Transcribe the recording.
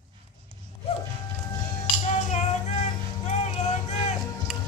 Go Logan! Go Logan!